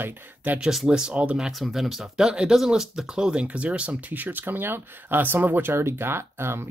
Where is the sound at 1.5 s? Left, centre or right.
Centre.